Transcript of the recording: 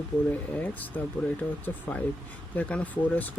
উপরে এক্স, তারপরে এটা হচ্ছে 5। তো এখানে 4 স্কোয়ার।